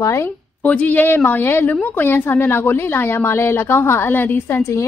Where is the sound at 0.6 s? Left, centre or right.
Left.